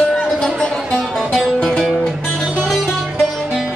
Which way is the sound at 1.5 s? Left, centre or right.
Centre.